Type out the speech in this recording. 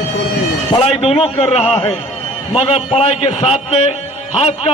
पढ़ाई दोनों कर रहा है, मगर पढ़ाई के साथ में हाथ का।